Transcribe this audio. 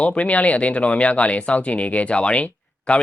ပရီးမီးယားလိအသင်းတော်တော်များများကလည်းစောင့်ကြည့်နေခဲ့ကြပါတယ်။ ဂါ